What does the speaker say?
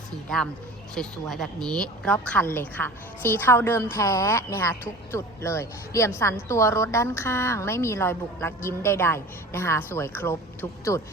สีดำสวยๆ แบบนี้รอบคันเลยค่ะ สีเทาเดิมแท้นะคะทุกจุดเลย เหลี่ยมสันตัวรถด้านข้าง ไม่มีรอยบุกลักยิ้มใด ๆ นะคะ สวยครบทุกจุด